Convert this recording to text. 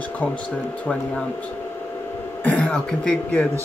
Constant 20 amps. I'll configure the